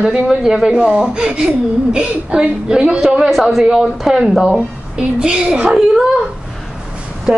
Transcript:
咗啲乜嘢俾我？你喐咗咩手指？我聽唔到。係咯。